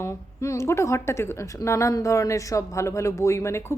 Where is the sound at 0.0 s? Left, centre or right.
Left.